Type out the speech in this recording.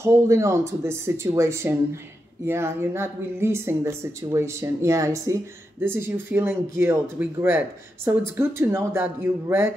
Holding on to this situation. Yeah, you're not releasing the situation. Yeah, you see, this is you feeling guilt, regret. So it's good to know that you